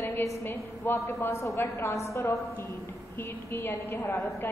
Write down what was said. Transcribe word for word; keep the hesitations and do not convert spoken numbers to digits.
करेंगे इसमें वो आपके पास होगा transfer of heat, heat की यानी कि हरारत का।